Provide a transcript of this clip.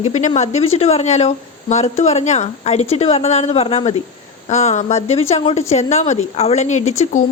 പിന്നെ മദ്യപിച്ചിട്ട് പറഞ്ഞാലോ? മറുത്തു പറഞ്ഞാ അടിച്ചിട്ട് പറഞ്ഞതാണെന്ന് പറഞ്ഞാൽ മതി. ആ മദ്യപിച്ച് അങ്ങോട്ട് ചെന്നാൽ മതി, അവളെന്നെ ഇടിച്ച്.